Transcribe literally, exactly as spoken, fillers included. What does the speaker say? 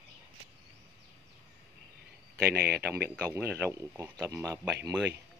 Cây này trong miệng cống là rộng tầm bảy mươi.